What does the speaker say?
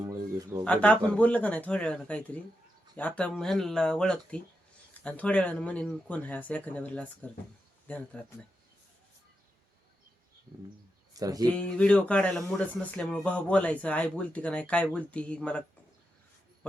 योगेश भाऊ. आता आपण बोललं का नाही थोड्या वेळानं काहीतरी, आता ह्यांना ओळखती आणि थोड्या वेळानं म्हणेन कोण आहे असं, एखाद्या वेळेला असं करते, ध्यानात राहत नाही. तर ही ते व्हिडिओ काढायला मूडच नसल्यामुळे भाऊ बोलायचं, आई बोलती का नाही, काय बोलती ही मला.